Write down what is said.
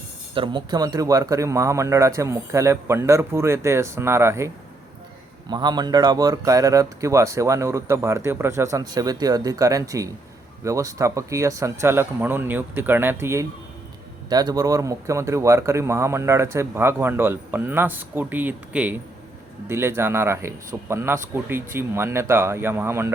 तर मुख्यमंत्री वारकरी महामंडळाचे मुख्यालय पंढरपूर येथे असणार आहे. महामंडळावर कार्यरत किंवा सेवानिवृत्त भारतीय प्रशासन सेवेतील अधिकाऱ्यांची व्यवस्थापकीय संचालक म्हणून नियुक्ती करण्यात येईल. त्याचबरोबर मुख्यमंत्री वारकरी महामंडळाचे भागभांडवल 50 कोटी इतके दिले जाणार आहे. सो 50 कोटीची मान्यता या महामंडळ.